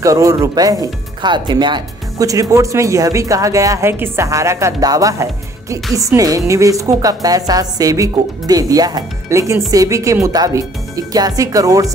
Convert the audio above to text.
करोड़ रुपए ही खाते में आए। कुछ रिपोर्ट्स में यह भी कहा गया है कि सहारा का दावा है कि इसने निवेशकों का पैसा सेबी को दे दिया है, लेकिन सेबी के मुताबिक 81 करोड़।